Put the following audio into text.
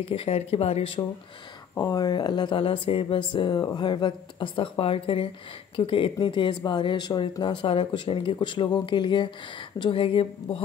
कि खैर की बारिश हो और अल्लाह ताला से बस हर वक्त इस्तिग़फ़ार करें, क्योंकि इतनी तेज़ बारिश और इतना सारा कुछ, यानी कि कुछ लोगों के लिए जो है ये बहुत।